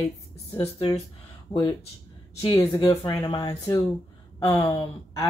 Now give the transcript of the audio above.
Sisters, which she is a good friend of mine too. I